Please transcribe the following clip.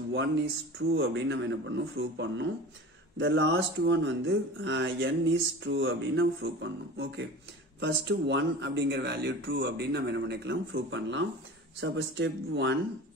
1 is true அப்படின்னு நம்ம என்ன பண்ணணும், ப்ரூவ் பண்ணணும். The last one வந்து n is true அப்படின்னு நம்ம ப்ரூவ் பண்ணணும். Okay, first 1 அப்படிங்கிற வேல்யூ ட்ரூ அப்படின்னு நம்ம என்ன பண்ணிக்கலாம், ப்ரூவ் பண்ணலாம். ஸோ அப்போ ஸ்டெப் 1.